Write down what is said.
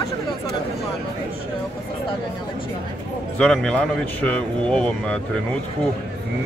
Kaže li vam Zoran Milanović oko sastavljanja većine? Zoran Milanović u ovom trenutku